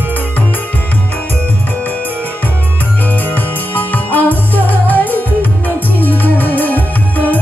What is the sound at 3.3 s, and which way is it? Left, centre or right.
Music, left.